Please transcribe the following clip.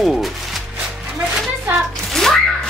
I'm ripping this up.